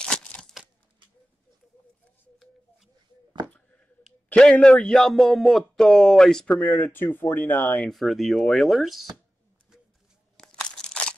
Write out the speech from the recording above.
Kailer Yamamoto, Ice Premier to 249 for the Oilers.